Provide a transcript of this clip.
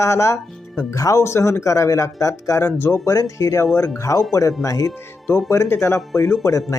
घाव सहन करावे लागतात, कारण जोपर्यंत हिऱ्यावर घाव पडत नाहीत तोपर्यंत त्याला पैलू पडत नाही.